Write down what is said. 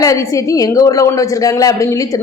அதிசயத்தையும் எங்கள் ஊரில் கொண்டு வச்சிருக்காங்களே அப்படின்னு சொல்லி.